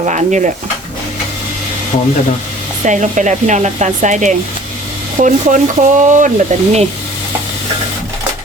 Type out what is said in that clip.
หวานอยู่แล้ว หอมแต่เนาะ ใส่ลงไปแล้วพี่น้องน้ำตาลทรายแดง คนคนคนแบบนี้